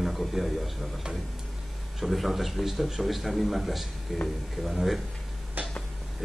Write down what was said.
Una copia y ya se la pasaré, sobre flautas prehistóricas, sobre esta misma clase que van a ver.